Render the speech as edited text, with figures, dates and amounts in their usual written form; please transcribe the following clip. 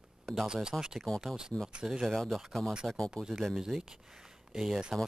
Dans un sens, j'étais content aussi de me retirer. J'avais hâte de recommencer à composer de la musique. Et ça m'a